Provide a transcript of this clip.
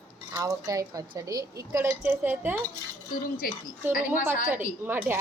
ఆవకాయ పచ్చడి. ఇక్కడ వచ్చేసి అయితే తురుము చట్నీ, తురుము పచ్చడి మా.